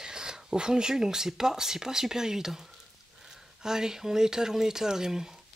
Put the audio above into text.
Au fond du sucre, donc c'est pas super évident. Allez, on étale, on étale, Raymond.